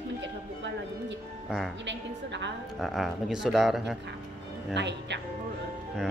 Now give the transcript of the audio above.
Mình kết hợp một vài loại dung dịch như baking soda. Baking soda đó ha. Tẩy trắng rồi.